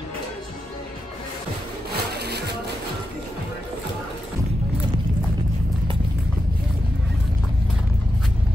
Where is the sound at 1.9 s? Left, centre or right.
Right.